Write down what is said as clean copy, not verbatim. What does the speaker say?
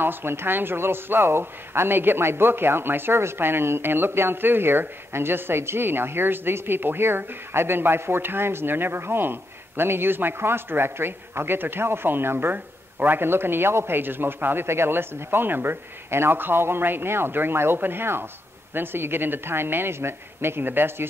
When times are a little slow, I may get my book out, my service plan, and look down through here and just say, gee, now here's these people here. I've been by 4 times and they're never home. Let me use my cross directory. I'll get their telephone number, or I can look in the yellow pages most probably if they got a listed phone number, and I'll call them right now during my open house. Then so you get into time management, making the best use.